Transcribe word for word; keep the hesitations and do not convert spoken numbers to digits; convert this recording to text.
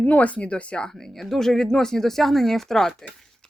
Відносні досягнення. Дуже відносні досягнення і втрати.